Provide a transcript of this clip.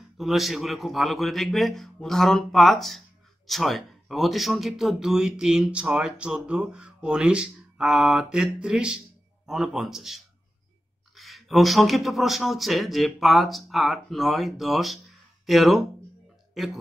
তোমরা সেগুলো খুব ভালো করে দেখবে। উদাহরণ 5, 6 এবং অতি সংক্ষিপ্ত 2, 3, 6, 14, 19, 33, 49। এবং সংক্ষিপ্ত প্রশ্ন হচ্ছে যে 5, 8, 9, 10, 13, 21।